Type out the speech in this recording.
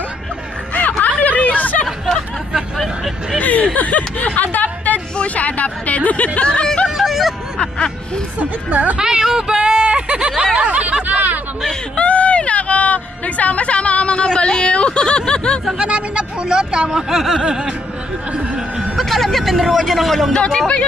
Ate Risha. Adopted po siya, adopted. Sakit na. Hi, Uber! Ay, nako. Nagsama-sama ang mga baliw. Saan ka namin napulot, kamo? Ba't alam niya tinuruan niya ng ulong Dati pa yun.